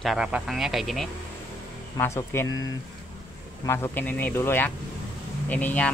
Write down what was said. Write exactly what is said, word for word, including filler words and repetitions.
Cara pasangnya kayak gini. Masukin masukin ini dulu ya. Ininya.